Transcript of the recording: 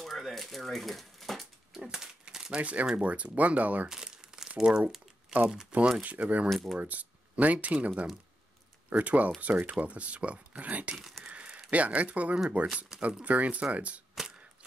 Where are they? They're right here. Nice emery boards. $1 for a bunch of emery boards. 19 of them. Or 12. Sorry, 12. That's 12. Not 19. But yeah, I got 12 emery boards of varying sides.